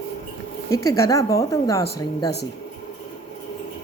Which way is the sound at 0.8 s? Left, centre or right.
Centre.